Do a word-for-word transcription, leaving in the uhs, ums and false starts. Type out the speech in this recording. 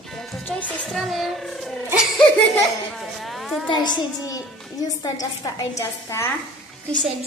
No to cześć z tej strony. Tutaj siedzi Justa, Justa i Justa. Tu siedzi.